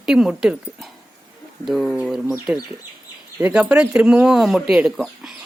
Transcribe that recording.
மொட்டு இருக்குது, இது ஒரு மொட்டு இருக்குது. இதுக்கப்புறம் திரும்பவும் மொட்டு எடுக்கும்.